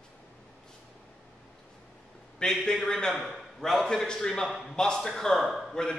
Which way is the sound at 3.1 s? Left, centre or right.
Centre.